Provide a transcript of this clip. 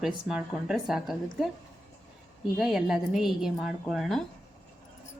Press ಮಾಡಿಕೊಂಡ್ರೆ ಸಾಕಾಗುತ್ತೆ. ಈಗ ಎಲ್ಲದನ್ನೇ ಹೀಗೆ ಮಾಡ್ಕೊಳ್ಳೋಣ.